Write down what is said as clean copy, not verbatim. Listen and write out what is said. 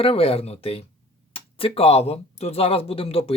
Перевернутий. Цікаво. Тут зараз будемо допитувати.